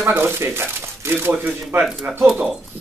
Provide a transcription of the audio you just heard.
まで落ちていた有効求人倍率がとうとう。